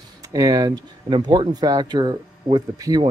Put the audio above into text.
And an important factor with the P1